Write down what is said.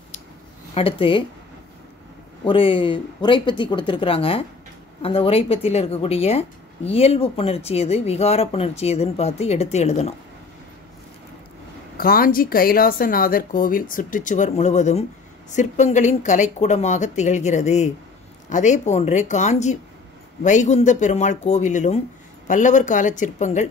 அடுத்து ஒரு உரைப்பத்தி கொடுத்துருக்குறாங்க. அந்த உரைப்பத்தியில் இருக்கக்கூடிய இயல்பு புணர்ச்சி எது, விகார புணர்ச்சி எதுன்னு பார்த்து எடுத்து எழுதணும். காஞ்சி கைலாசநாதர் கோவில் சுற்றுச்சுவர் முழுவதும் சிற்பங்களின் கலைக்கூடமாக திகழ்கிறது. அதே போன்று காஞ்சி வைகுந்த பெருமாள் கோவிலிலும் பல்லவர் கால சிற்பங்கள்.